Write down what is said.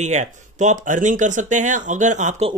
है, तो आप अर्निंग कर सकते हैं। अगर आपका।